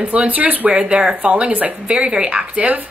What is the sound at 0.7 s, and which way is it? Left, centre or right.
Speech, right.